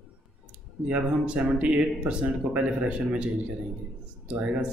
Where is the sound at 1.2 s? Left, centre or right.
Right.